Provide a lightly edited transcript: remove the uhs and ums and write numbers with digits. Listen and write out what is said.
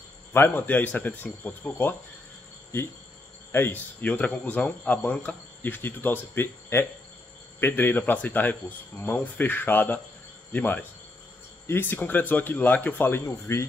Vai manter aí 75 pontos pro corte e é isso. E outra conclusão, a banca Instituto AOCP é pedreira para aceitar recurso. Mão fechada demais. E se concretizou aquilo lá que eu falei no vídeo.